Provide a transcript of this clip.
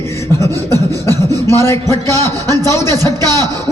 मारा एक फटका आणि जाऊ द्या सटका.